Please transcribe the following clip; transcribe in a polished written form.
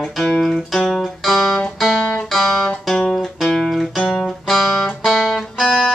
(no speech)